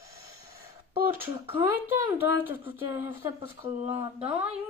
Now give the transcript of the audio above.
Почекайте, дайте тут я все поскладаю.